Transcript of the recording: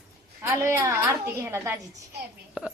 आलोय आरती घ्यायला दाजीची.